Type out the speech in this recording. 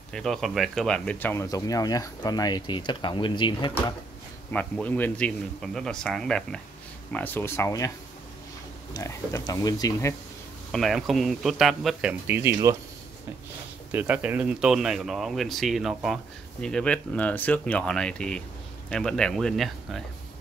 Thế thôi, còn về cơ bản bên trong là giống nhau nhá. Con này thì tất cả nguyên zin hết nhá. Mặt mũi nguyên zin còn rất là sáng đẹp này. Mã số 6 nhá. Đấy, tất cả nguyên zin hết. Con này em không tốt tát bất kể một tí gì luôn. Đấy. Từ các cái lưng tôn này của nó nguyên si, nó có những cái vết xước nhỏ này thì em vẫn để nguyên nhé. Đấy.